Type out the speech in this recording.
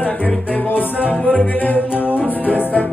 La gente goza porque les gusta esta.